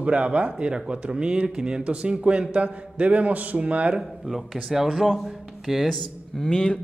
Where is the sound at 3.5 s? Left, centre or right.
Right.